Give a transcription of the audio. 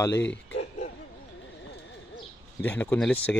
عليك. دي إحنا كنا لسه.